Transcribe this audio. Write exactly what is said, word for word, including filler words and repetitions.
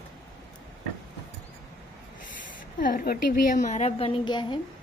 और रोटी भी हमारा बन गया है।